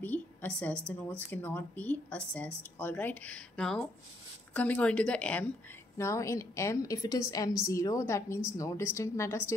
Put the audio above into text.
Be assessed. The nodes cannot be assessed. All right, now coming on to the M. Now in M, if it is M0, that means no distant metastasis.